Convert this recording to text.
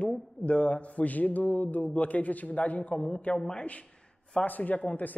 Fugir do bloqueio de atividade em comum, que é o mais fácil de acontecer.